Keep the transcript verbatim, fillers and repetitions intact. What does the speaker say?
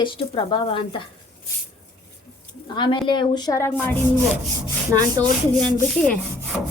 ಎಷ್ಟು ಪ್ರಭಾವ ಅಂತ. ಆಮೇಲೆ ಹುಷಾರಾಗಿ ಮಾಡಿ ನೀವು, ನಾನು ತೋರಿಸಿದ್ದೀನಿ ಅಂದ್ಬಿಟ್ಟು.